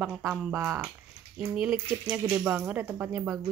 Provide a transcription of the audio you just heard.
Tambak. Ini likcipnya gede banget dan tempatnya bagus.